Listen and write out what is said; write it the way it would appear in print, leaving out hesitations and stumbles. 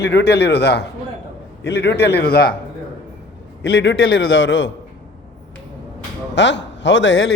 ಇಲ್ಲಿ ಡ್ಯೂಟಿಯಲ್ಲಿ ಇರುವುದಾ? ಇಲ್ಲಿ ಡ್ಯೂಟಿಯಲ್ಲಿ ಇರುವುದಾ? ಇಲ್ಲಿ ಡ್ಯೂಟಿಯಲ್ಲಿ ಇರುವುದಾ ಅವರು? ಹಾಂ, ಹೌದಾ? ಹೇಳಿ.